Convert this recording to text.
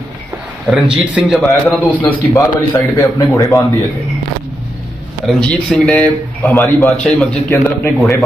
रंजीत सिंह जब आया था ना, तो उसने उसकी बाहर वाली साइड पे अपने घोड़े बांध दिए थे। रंजीत सिंह ने हमारी बादशाही मस्जिद के अंदर अपने घोड़े।